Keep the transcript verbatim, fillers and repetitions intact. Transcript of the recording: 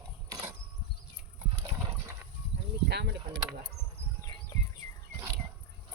அண்ணி காமெடி பண்ணுதுவா.